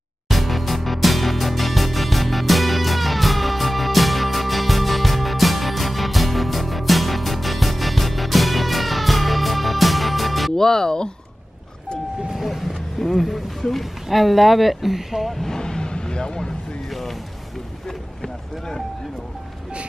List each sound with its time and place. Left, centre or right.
0.3 s music: centre
10.5 s music: centre
12.4 s music: centre
14.0 s speech: centre
15.4 s vehicle: left
17.8 s run: centre